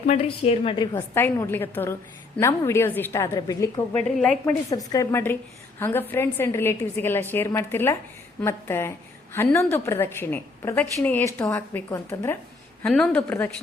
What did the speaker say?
ಮಾಡಿರಿ, ಶೇರ್ ಮಾಡಿರಿ. ಹೊಸದಾಗಿ ನೋಡ್ಲಿಕತ್ತವ್ರು ನಮ್ಮ ವಿಡಿಯೋಸ್ ಇಷ್ಟ ಆದ್ರೆ ಬಿಡ್ಲಿಕ್ಕೆ ಹೋಗ್ಬೇಡ್ರಿ, ಲೈಕ್ ಮಾಡಿ, ಸಬ್ಸ್ಕ್ರೈಬ್ ಮಾಡಿರಿ. ಹಂಗೆ ಫ್ರೆಂಡ್ಸ್ ಆ್ಯಂಡ್ ರಿಲೇಟಿವ್ಸಿಗೆಲ್ಲ ಶೇರ್ ಮಾಡ್ತಿರಲ್ಲ. ಮತ್ತು 11 ಪ್ರದಕ್ಷಿಣೆ ಎಷ್ಟು ಹಾಕಬೇಕು ಅಂತಂದ್ರೆ 11 ಪ್ರದಕ್ಷಿಣೆ.